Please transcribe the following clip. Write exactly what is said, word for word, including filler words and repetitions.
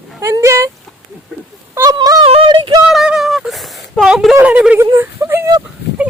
എന്തേ അമ്മ, ഓടിക്കോടാ, പാമ്പിനോളെ പിടിക്കുന്നു. അയ്യോ.